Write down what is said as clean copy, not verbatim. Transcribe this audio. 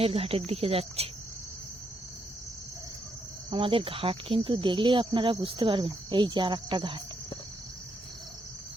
ঘাটের দিকে যাচ্ছি। আমাদের ঘাট কিন্তু দেখলেই আপনারা বুঝতে পারবেন। এই যে আর একটা ঘাট।